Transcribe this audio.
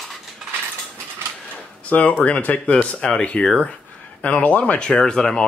So we're going to take this out of here. And on a lot of my chairs that I'm